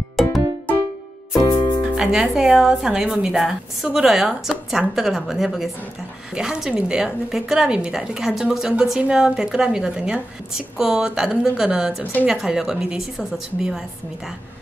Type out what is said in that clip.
안녕하세요, 상어이모입니다. 쑥으로요, 쑥장떡을 한번 해보겠습니다. 이게 한 줌인데요, 100g입니다. 이렇게 한 주먹 정도 지면 100g이거든요. 씻고 따듬는 거는 좀 생략하려고 미리 씻어서 준비해 왔습니다.